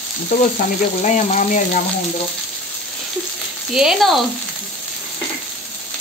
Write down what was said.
முட்டைகோஸ் சமைக்கக்குள்ள என் மாமியார் ஞாபகம் வந்துடும். ஏனோ?